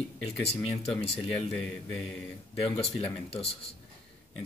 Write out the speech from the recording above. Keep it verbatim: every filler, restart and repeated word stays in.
El crecimiento micelial de, de, de hongos filamentosos.